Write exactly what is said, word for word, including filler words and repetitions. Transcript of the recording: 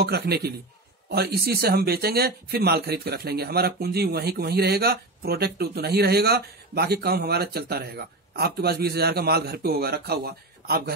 रखने के लिए, और इसी से हम बेचेंगे, फिर माल खरीद के रख लेंगे। हमारा पूंजी वहीं के वहीं रहेगा, प्रोडक्ट उतना ही रहेगा, बाकी काम हमारा चलता रहेगा। आपके पास बीस हजार का माल घर पे होगा रखा हुआ, आप घर।